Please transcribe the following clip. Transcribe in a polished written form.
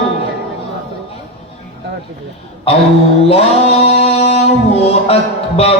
আল্লাহু আকবার।